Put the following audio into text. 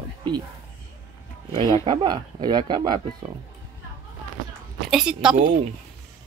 Vai acabar, pessoal. Esse top. Gol.